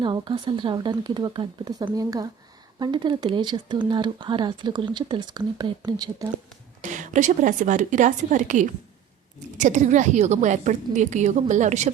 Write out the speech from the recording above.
అవకాశాలు రావడానికి ఇది ఒక అద్భుత సమయంగా పండితులు తెలియజేస్తూ ఉన్నారు. ఆ రాశుల గురించి తెలుసుకునే ప్రయత్నం చేద్దాం. వృషభ రాశి వారు. ఈ రాశి వారికి చతుర్గ్రహ యోగం ఏర్పడుతుంది. ఈ యొక్క యోగం వల్ల వృషభ